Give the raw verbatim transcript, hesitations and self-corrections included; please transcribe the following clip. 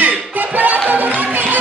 Temperatura.